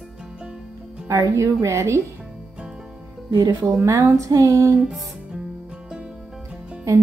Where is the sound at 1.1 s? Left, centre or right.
Right.